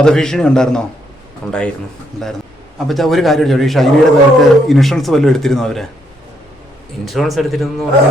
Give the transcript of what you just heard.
വധഭീഷണി ഉണ്ടായിരുന്നോ? ഉണ്ടായിരുന്നു. ഉണ്ടായിരുന്നു. അപ്പോൾ ഒരു കാര്യം ചോദിച്ചോട്ടെ, ഈ ഷൈനിയുടെ പേർക്ക് ഇൻഷുറൻസ് വല്ലതും എടുത്തിരുന്നോ അവര്? ഇൻഷുറൻസ് എടുത്തിരുന്നു പറഞ്ഞാൽ.